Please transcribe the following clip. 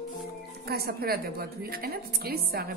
გასაფერადებლად ვიყენებთ წყლის.